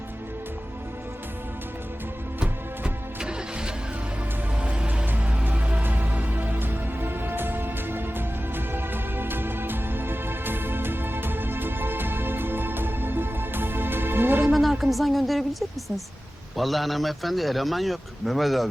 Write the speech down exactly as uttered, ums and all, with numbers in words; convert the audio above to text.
Bunları hemen arkamızdan gönderebilecek misiniz? Vallahi hanımefendi eleman yok. Mehmet abi.